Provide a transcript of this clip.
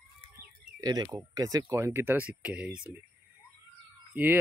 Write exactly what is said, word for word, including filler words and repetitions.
ये देखो कैसे कॉइन की तरह सिक्के हैं इसमें। ये।